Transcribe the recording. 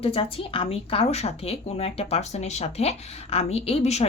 চাচ্ছি, আমি কারো সাথে, কোনো একটা পার্সনের সাথে আমি এই বিষয়।